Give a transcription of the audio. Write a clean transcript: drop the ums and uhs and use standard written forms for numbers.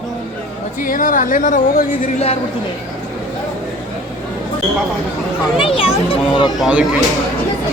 ಮಚ್ಚಿ, ಏನಾರ ಅಲ್ಲೇನಾರ ಹೋಗೋಗಿದ್ದೀರಿ, ಇಲ್ಲ ಯಾರು ಬಿಡ್ತೀನಿ. ನೋಡಪ್ಪ ಅದಕ್ಕೆ.